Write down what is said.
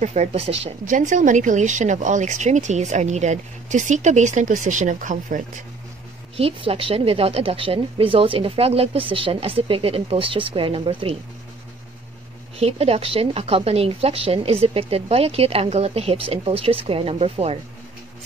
Preferred position. Gentle manipulation of all extremities are needed to seek the baseline position of comfort. Hip flexion without adduction results in the frog leg position as depicted in posture square number 3. Hip adduction accompanying flexion is depicted by acute angle at the hips in posture square number 4.